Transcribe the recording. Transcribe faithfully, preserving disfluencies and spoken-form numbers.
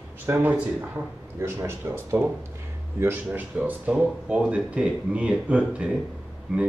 Šta je moj cilj? Aha, još nešto je ostalo. Još nešto je ostalo. Ovde T nije E T, nego